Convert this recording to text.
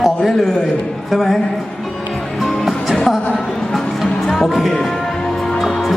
ออกได้เลย ใช่ไหม ใช่ปะ โอเค